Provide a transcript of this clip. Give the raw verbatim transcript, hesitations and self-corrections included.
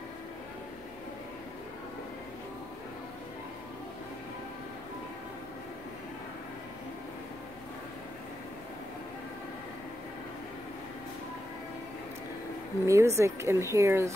Music in here is